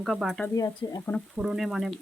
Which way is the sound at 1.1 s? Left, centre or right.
Left.